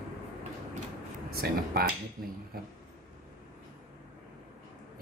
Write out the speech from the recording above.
ใส่น้ำปลานิดนึงนะครับ